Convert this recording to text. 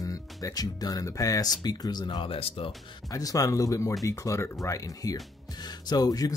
that you've done in the past, speakers and all that stuff. I just find it a little bit more decluttered right in here. So as you can